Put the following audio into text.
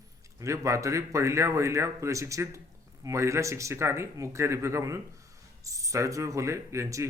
म्हणजे भारतातील पहिल्या वहिल्या प्रशिक्षित महिला शिक्षिका आणि मुख्याध्यापिका म्हणून सावित्रीबाई फुले यांची.